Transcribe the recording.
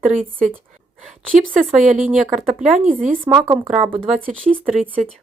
30. Чіпси "Своя лінія" картопляні зі смаком крабу 26,30.